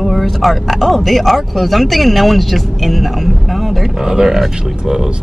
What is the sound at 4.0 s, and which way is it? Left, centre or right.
Speech, centre.